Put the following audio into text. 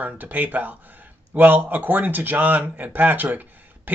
To PayPal. Well, according to John and Patrick,